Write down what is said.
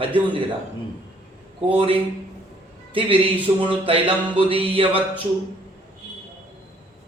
పద్యం ఉంది కదా, కోరి తివిరీసుమును తైలంబుదీయవచ్చు.